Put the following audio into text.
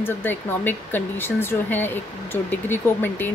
Of the economic conditions जो हैं, एक जो डिग्री को मेंटेन।